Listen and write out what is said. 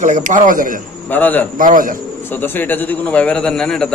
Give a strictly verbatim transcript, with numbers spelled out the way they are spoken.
লাগে বারো হাজার হাজার। বারো হাজার। বারো হাজার। তো দর্শক, এটা যদি কোনো ভাই বেড়াদার নেন, এটা।